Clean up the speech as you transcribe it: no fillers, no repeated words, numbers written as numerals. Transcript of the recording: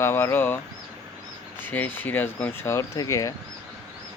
আবারও সেই সিরাজগঞ্জ শহর থেকে।